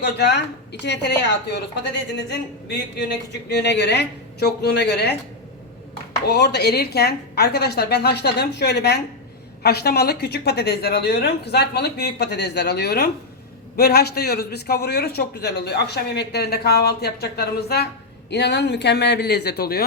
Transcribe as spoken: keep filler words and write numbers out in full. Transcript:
Ocağa içine tereyağı atıyoruz. Patatesinizin büyüklüğüne, küçüklüğüne göre, çokluğuna göre. O orada erirken arkadaşlar ben haşladım. Şöyle ben haşlamalık küçük patatesler alıyorum. Kızartmalık büyük patatesler alıyorum. Böyle haşlıyoruz, biz kavuruyoruz, çok güzel oluyor. Akşam yemeklerinde kahvaltı yapacaklarımızda inanın mükemmel bir lezzet oluyor.